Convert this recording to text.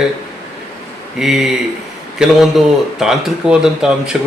ಈ ಕೆಲವೊಂದು ತಾಂತ್ರಿಕವಾದಂಥ ಅಂಶಗಳು.